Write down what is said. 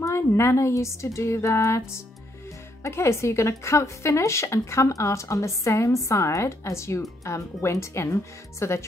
My Nana used to do that. Okay, so you're going to finish and come out on the same side as you went in so that